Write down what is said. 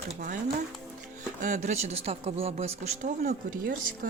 Відкриваємо. До речі, доставка була безкоштовна, кур'єрська.